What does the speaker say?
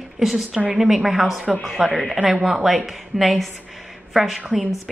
It's just starting to make my house feel cluttered, and I want like nice, fresh, clean space.